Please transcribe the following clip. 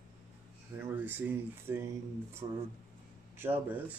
I didn't really see anything for Jabez.